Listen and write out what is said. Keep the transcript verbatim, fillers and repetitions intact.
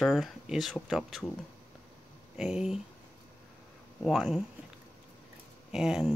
Is hooked up to A one, and